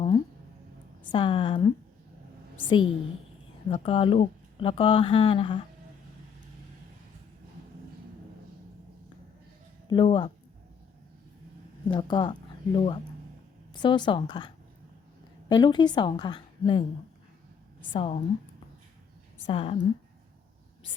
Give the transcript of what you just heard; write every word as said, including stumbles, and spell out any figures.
สาม สี่ แล้วก็ลูกแล้วก็ห้านะคะ รวบ แล้วก็รวบ โซ่สองค่ะ ไปลูกที่สองค่ะหนึ่ง สอง สาม